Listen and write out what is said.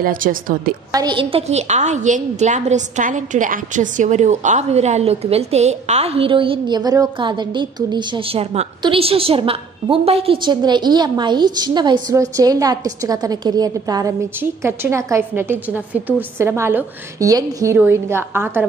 చేస్తోంది. మరి ఇంతకీ ఆ young glamorous talented actress ఎవరు? ఆ వివరాల్లోకి వెళ్తే ఆ హీరోయిన్ ఎవరో కాదండి, తునీషా శర్మ. తునీషా శర్మ ముంబైకి చెందిన ఈ అమ్మాయి చిన్న వయసులో చైల్డ్ ఆర్టిస్ట్ గా తన కెరియర్ ని ప్రారంభించి కత్రినా కైఫ్ నటించిన ఫితూర్ సినిమాలో యంగ్ హీరోయిన్ గా, ఆ తర్వాత